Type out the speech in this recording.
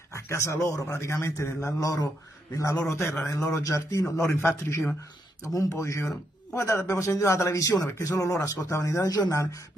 A casa loro, praticamente nella loro terra, nel loro giardino. Loro infatti dicevano, dopo un po' dicevano: guardate, abbiamo sentito la televisione, perché solo loro ascoltavano i telegiornali.